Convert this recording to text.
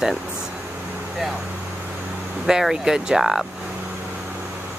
Down. Very good job.